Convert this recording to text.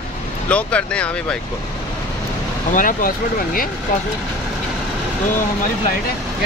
Lock करते हैं यहाँ पे बाइक को। हमारा पासपोर्ट बन गया, पासपोर्ट तो हमारी फ्लाइट है।